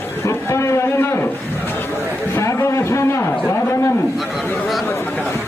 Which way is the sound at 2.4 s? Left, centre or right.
Left.